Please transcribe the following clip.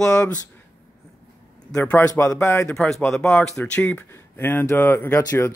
Gloves. They're priced by the bag, they're priced by the box, they're cheap, and I got you a